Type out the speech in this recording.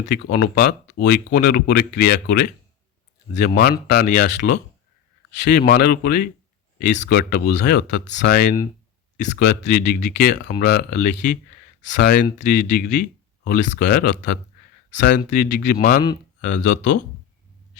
অনুপাত ওই কোণের উপরে ক্রিয়া করে যে মানটা নিয়ে আসলো, সেই মানের উপরেই এই স্কোয়ারটা বোঝায়। অর্থাৎ সাইন স্কোয়ার 30 ডিগ্রিকে আমরা লিখি sign 30 degree whole square, অর্থাৎ সাইন 30 ডিগ্রি মান যত।